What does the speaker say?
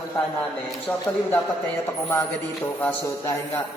Punta namin. So actually, dapat kanina pag umaga dito, kaso dahil nga